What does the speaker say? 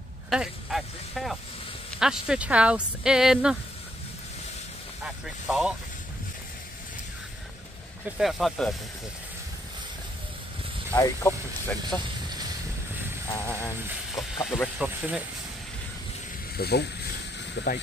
Ashridge House. Ashridge House in Ashridge Park, just outside Burton. A conference centre, and got a couple of restaurants in it. The Vault, the